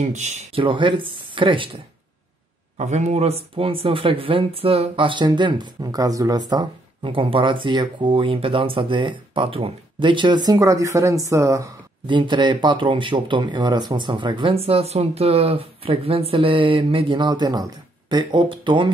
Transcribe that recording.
5 kHz crește. Avem un răspuns în frecvență ascendent în cazul ăsta, în comparație cu impedanța de 4 ohmi. Deci singura diferență dintre 4 ohm și 8 ohm în răspuns în frecvență sunt frecvențele medii înalte înalte. Pe 8 ohm.